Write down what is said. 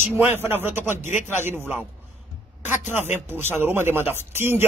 Moins fa navy nataoko en direct raha zay nivolaniko. 80% nareo mandeha mandafo tinga.